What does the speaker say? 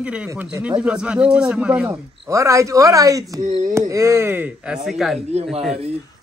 Ngireiko ndini ndinoziva nditi shamwari yangu. Alright. Asikani. Ndiye Mwari.